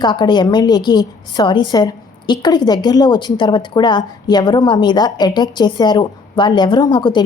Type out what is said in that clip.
అక్కడ ఎమ్మెల్యేకి sorry sir, ఇక్కడికి దగ్గరలో వచ్చిన తర్వాత కూడా ఎవరో మా మీద అటాక్ చేశారు, వాళ్ళెవరో మాకు.